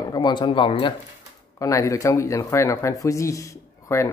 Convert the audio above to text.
Carbon xoắn vòng nhá. Con này thì được trang bị dàn khoen là khoen Fuji, khoen.